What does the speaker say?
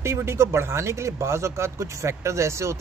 Productivity को बढ़ाने के लिए बाज़ औक़ात कुछ फैक्टर्स ऐसे होते।